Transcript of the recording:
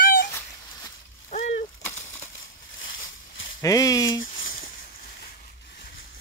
Hey.